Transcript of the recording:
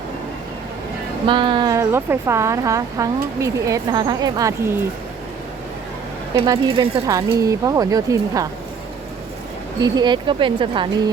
มารถไฟฟ้านะคะ ทั้ง BTS นะคะ ทั้ง MRT MRT เป็นสถานีพหลโยธินค่ะ BTS ก็เป็นสถานี